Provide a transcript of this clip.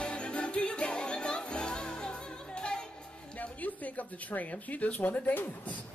Do you get enough love, baby? Now, when you think of the Trammps, you just want to dance.